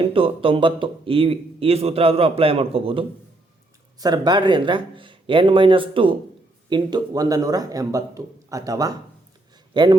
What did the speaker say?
Into 90, ಈ ಸೂತ್ರ ಆದರೂ ಅಪ್ಲೈ ಮಾಡ್ಕೋಬೋದು. ಸರ್, ಬ್ಯಾಡ್ರಿ ಅಂದರೆ N minus 2 into 180 ಅಥವಾ ಎನ್.